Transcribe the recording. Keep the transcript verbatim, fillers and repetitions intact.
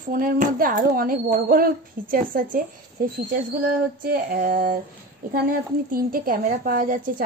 ফোনের মধ্যে আরও অনেক বড় বড় ফিচার্স আছে। সেই ফিচার্সগুলো হচ্ছে, এখানে আপনি তিনটে ক্যামেরা পাওয়া যাচ্ছে।